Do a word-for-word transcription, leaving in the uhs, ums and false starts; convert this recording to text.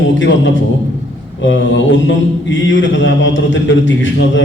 നോക്കി വന്നപ്പോൾ ഒന്നും ഈ ഒരു കഥാപാത്രത്തിന്റെ ഒരു തീക്ഷ്ണത.